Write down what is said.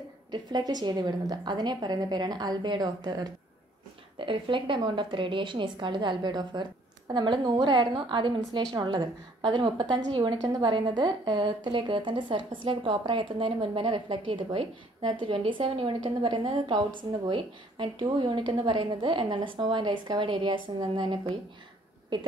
Reflect ചെയ്ത് വിടുന്നത്. അതിനെ പറയുന്ന പേരാണ് albedo of the earth. Reflect amount of the radiation is called the albedo of earth. അപ്പോൾ നമ്മൾ 100 ആയിരുന്നു ആദ്യം ഇൻസുലേഷൻ ഉള്ളത്. അപ്പോൾ അതിൽ 35 യൂണിറ്റ് എന്ന് പറയുന്നത് എർത്തിന്റെ സർഫസിലേക്ക് പ്രോപ്പറായി എത്തുന്നതിന് മുൻപ് തന്നെ റിഫ്ലക്റ്റ് ചെയ്ത് പോയി. അതിനകത്ത് 27 യൂണിറ്റ് എന്ന് പറയുന്നത് ക്ലൗഡ്സിൽ നിന്ന് പോയി. ആൻഡ് 2 യൂണിറ്റ് എന്ന് പറയുന്നത് എന്താണ്? Snow and ice covered ഏരിയാസിൽ നിന്ന് തന്നെ പോയി.